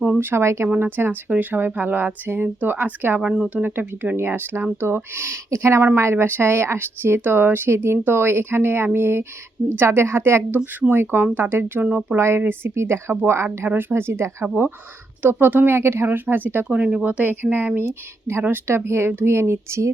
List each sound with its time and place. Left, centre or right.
0.0 s a woman's voice: right
3.2 s speech: centre
3.5 s a woman's voice: right
12.1 s a woman's voice: right
16.6 s speech: centre
18.7 s a woman's voice: right